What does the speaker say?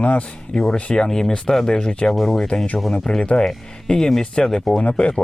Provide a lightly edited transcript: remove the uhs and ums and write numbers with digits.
Нас і у росіян є міста, де життя вирує та нічого не прилітає, і є місця, де повне пекло.